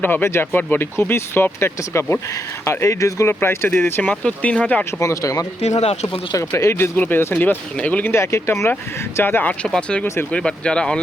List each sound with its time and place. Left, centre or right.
0.0 s speech: left
3.4 s speech: left
4.1 s speech: centre
4.9 s speech: left
6.6 s speech: left
6.9 s speech: left
8.1 s speech: left
9.1 s speech: left
9.6 s speech: centre